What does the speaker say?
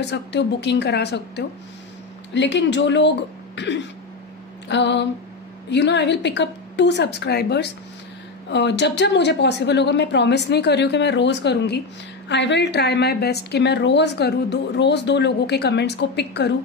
सकते हो, बुकिंग करा सकते हो। लेकिन जो लोग I will pick up 2 subscribers जब जब मुझे पॉसिबल होगा। मैं प्रॉमिस नहीं कर रही हूँ कि मैं रोज़ करूँगी। I will try my best कि मैं रोज़ करूँ, रोज़ 2 लोगों के कमेंट्स को पिक करूँ।